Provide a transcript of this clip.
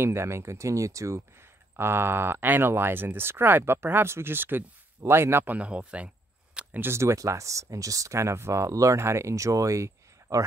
Them and continue to analyze and describe, but perhaps we just could lighten up on the whole thing and just do it less and just kind of learn how to enjoy or